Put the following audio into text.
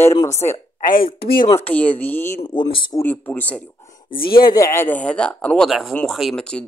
سالم البصير، عدد كبير من القياديين ومسؤولي بوليساريو. زيادة على هذا، الوضع في مخيمة.